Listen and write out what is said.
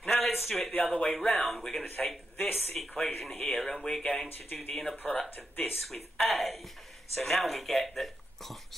Now let's do it the other way round. We're going to take this equation here and we're going to do the inner product of this with A. So now we get that Close.